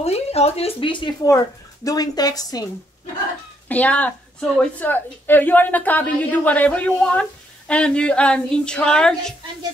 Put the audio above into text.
Alti is busy for doing texting. Yeah, so it's you are in a cabin, you do whatever you want, and you and in charge. I'm just